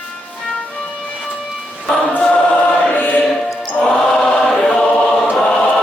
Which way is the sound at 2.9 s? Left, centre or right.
Left.